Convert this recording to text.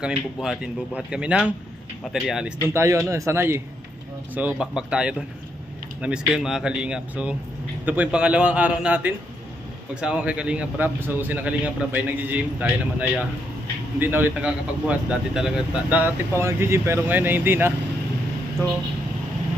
Kami bubuhatin. Bubuhat kami ng materialis. Doon tayo ano, sanay eh. So bakbak tayo doon. Namiss ko yun, mga kalingap. So ito po yung pangalawang araw natin pagsama kay Kalingap Rab. So sina Kalingap Rab ay nag-gym. Tayo naman ay hindi na ulit nakakapagbuhat. Dati talaga, dati pa ako nag-gym pero ngayon ay hindi na. So